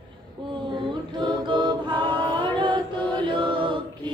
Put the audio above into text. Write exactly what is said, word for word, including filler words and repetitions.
উঠো গো ভারত লক্ষ্মী।